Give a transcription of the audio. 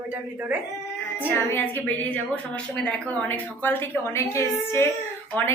এটার ভিতরে। আচ্ছা, আমি আজকে বেরিয়ে যাব, সবার সঙ্গে দেখো অনেক সকাল থেকে অনেকে এসছে, অনেক।